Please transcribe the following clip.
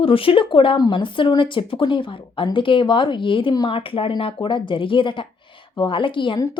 ఋషులు కూడా మనస్సులోనే చెప్పుకునేవారు. అందుకే వారు ఏది మాట్లాడినా కూడా జరిగేదట. వాళ్ళకి ఎంతో.